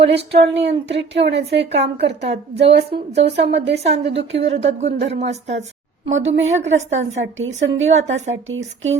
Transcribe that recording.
Cholesterol नियंत्रित ठेवण्याचे काम करतात. जवसामध्ये सांधेदुखी विरोधात गुणधर्म असतात. मधुमेहग्रस्तांसाठी, संधिवातासाठी, स्किन.